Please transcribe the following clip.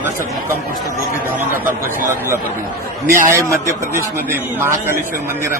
दर्शक, मुक्काम पोस्ट गोबी, धामणगाव, तालुका जिल्हा, जिल्हा परभणी. मी आहे मध्य प्रदेशमध्ये महाकालेश्वर मंदिरा.